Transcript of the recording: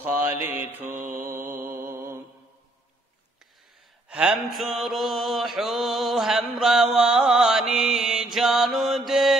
xalî tu. Hem tu ruh û hem rewanî, can û dil.